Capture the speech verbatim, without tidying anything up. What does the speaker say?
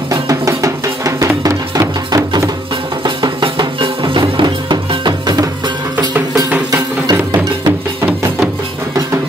(no speech)